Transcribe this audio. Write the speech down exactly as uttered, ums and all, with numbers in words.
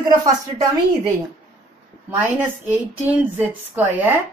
இருக்கிற ஃபர்ஸ்ட் டேர்மையும் இதையும் minus eighteen z square.